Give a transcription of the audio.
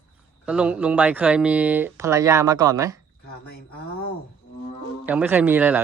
แล้วลุงใบเคยมีภรรยามาก่อนไหม ข้าไม่เอา ยังไม่เคยมีเลยเหรอ?